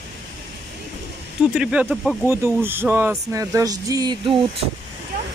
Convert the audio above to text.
Тут, ребята, погода ужасная, дожди идут.